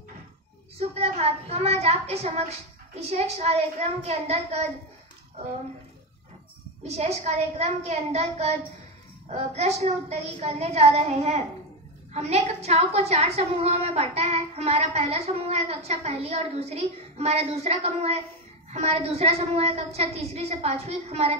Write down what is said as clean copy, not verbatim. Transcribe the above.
सुप्रभात। हम आज आपके समक्ष विशेष कार्यक्रम के अंतर्गत प्रश्न उत्तरी करने जा रहे हैं। हमने कक्षाओं को 4 समूहों में बांटा है। हमारा पहला समूह है कक्षा पहली और दूसरी। हमारा दूसरा समूह है कक्षा तीसरी से पांचवी। हमारा।